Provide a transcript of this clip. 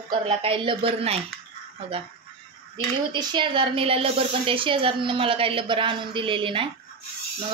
कुकरला काही लबर नाही बघा. दिली होती शेजारणीला लबर, पण त्या शेजारणीने मला काही लबर आणून दिलेली नाही. मग.